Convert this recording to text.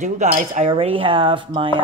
Do, guys, I already have my